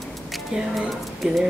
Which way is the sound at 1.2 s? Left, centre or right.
Centre.